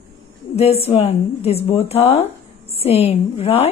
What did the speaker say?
This one. These both are same, right?